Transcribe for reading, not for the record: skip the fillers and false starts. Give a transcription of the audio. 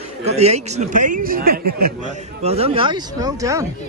Got the aches and the pains. Well done, guys. Well done.